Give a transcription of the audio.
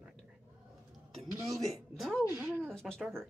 Right there. Then move it. No, no, no, no. That's my starter.